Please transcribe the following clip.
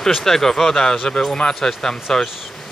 Oprócz tego woda, żeby umaczać tam coś.